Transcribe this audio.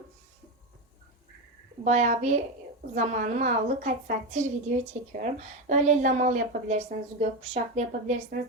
Bayağı bir zamanımı aldı. Kaç saattir videoyu çekiyorum. Böyle lamalı yapabilirsiniz. Gökkuşaklı yapabilirsiniz.